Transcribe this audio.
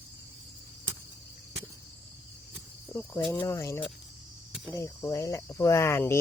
มันขวยน้อยเนาะ ได้ขวยละ หวานดี